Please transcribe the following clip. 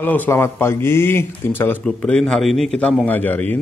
Halo, selamat pagi tim Sales Blueprint. Hari ini kita mau ngajarin